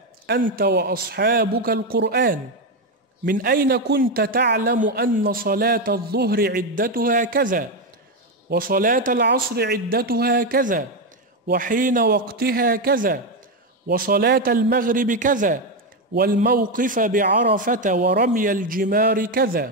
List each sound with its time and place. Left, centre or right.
0.3 s a man's voice: right